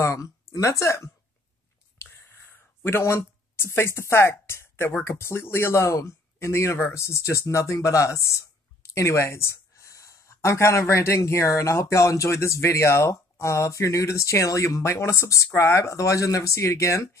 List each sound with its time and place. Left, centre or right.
0.0 s speech: left
2.8 s speech: left